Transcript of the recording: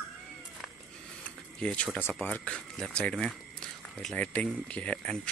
ये छोटा सा park left side में, और लाइटिंग, ये है।